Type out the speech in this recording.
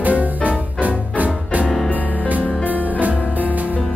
(no speech)